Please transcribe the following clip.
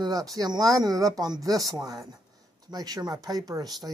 It up. See, I'm lining it up on this line to make sure my paper is staying.